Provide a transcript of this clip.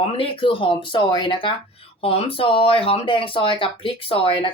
อมนี่คือหอมซอยนะคะ หอมซอย หอมแดงซอยกับพริกซอยนะคะ